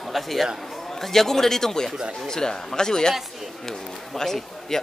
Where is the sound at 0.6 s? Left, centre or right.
Centre.